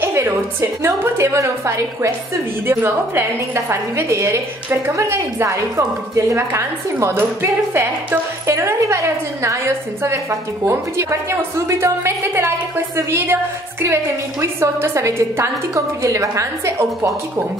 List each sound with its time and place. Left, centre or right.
0.0 s a woman's voice: right
2.6 s a woman's voice: right